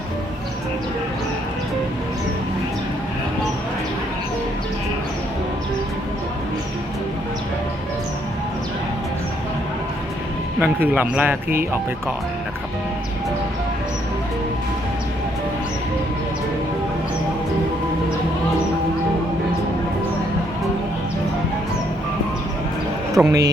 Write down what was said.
นั่นคือลำแรกที่ออกไปก่อนนะครับ ตรงนี้